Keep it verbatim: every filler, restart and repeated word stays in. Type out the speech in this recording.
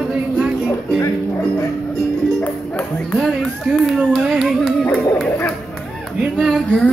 Like it. Let it scoot away in that girl.